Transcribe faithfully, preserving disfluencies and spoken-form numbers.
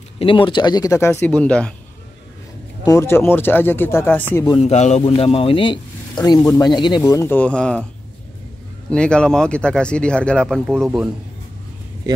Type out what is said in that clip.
Ini murce aja kita kasih Bunda. Murce-murce aja kita kasih Bun. Kalau Bunda mau ini rimbun banyak gini Bun tuh. Ha. Ini kalau mau kita kasih di harga delapan puluh Bun. Ya.